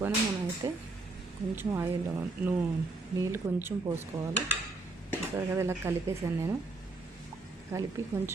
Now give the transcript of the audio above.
మనం అయితే కొంచెం ఆయిల్ నీళ్ళు కొంచెం పోసుకోవాలి. చూసారు కదా, ఇలా కలిపేసాను నేను. కలిపి కొంచెం.